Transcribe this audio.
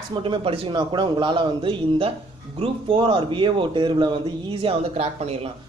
மட்டுமே படிச்சீங்கன்னா கூட உங்களால் வந்து இந்த குரூப் 4 R VAO தேர்வில் வந்து ஈஸியாக வந்து கிராக் பண்ணிடலாம்.